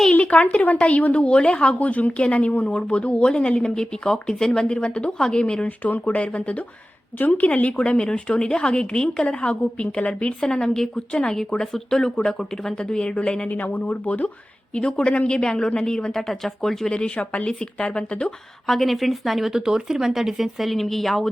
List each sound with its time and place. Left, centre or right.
0.1 s a woman's voice: left
5.6 s a woman's voice: left; by 13.5 s centre
13.5 s speech: left
14.7 s a woman's voice: left
16.9 s speech: left
18.6 s speech: centre